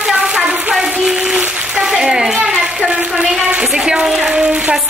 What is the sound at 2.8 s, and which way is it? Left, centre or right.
Speech, right.